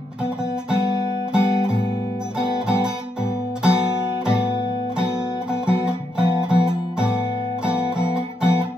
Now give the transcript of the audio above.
(no speech)